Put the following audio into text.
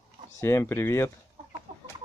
Всем привет!